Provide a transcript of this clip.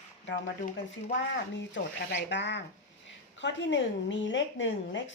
เรามาดูกันซิว่ามีโจทย์อะไรบ้าง ข้อที่ 1 มีเลข 1 เลข